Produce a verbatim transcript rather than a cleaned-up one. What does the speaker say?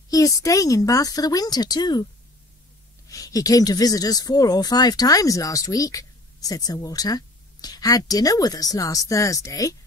He is staying in Bath for the winter, too. He came to visit us four or five times last week, said Sir Walter. Had dinner with us last Thursday.